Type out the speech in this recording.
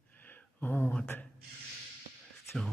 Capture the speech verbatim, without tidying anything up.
От. З цього.